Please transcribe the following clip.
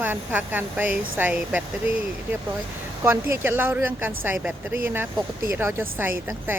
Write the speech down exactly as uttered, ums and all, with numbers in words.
วานพากันไปใส่แบตเตอรี่เรียบร้อย ก่อนที่จะเล่าเรื่องการใส่แบตเตอรี่นะ ปกติเราจะใส่ตั้งแต่